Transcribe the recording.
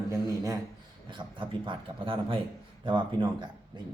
เรื่องนี้แน่นะครับ ถ้าผิดพลาดกับประทานอภัย แต่ว่าพี่น้องก็ได้